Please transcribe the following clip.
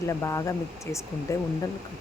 ఇలా బాగా మిక్స్ చేసుకుంటే ఉండలు.